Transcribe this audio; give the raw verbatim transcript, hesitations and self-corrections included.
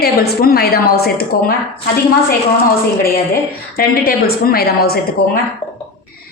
Table spoon மைதா மாவு சேர்த்துக்கோங்க. அதிகமாக சேர்க்கணும்னு அவசியம் கிடையாது. ரெண்டு டேபிள் ஸ்பூன் மைதா மாவு சேர்த்துக்கோங்க.